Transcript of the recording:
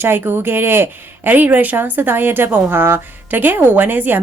ရိုက်ကူးခဲ့တဲ့အဲ့ဒီရုရှားစစ်သားရဲ့ဓာတ်ပုံဟာတကယ့်ကိုဝမ်းနည်းစရာ။